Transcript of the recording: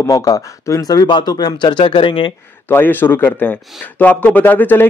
मौका। तो इन सभी बातों पे हम चर्चा करेंगे, तो आइए शुरू करते हैं। तो आपको बताते चलें।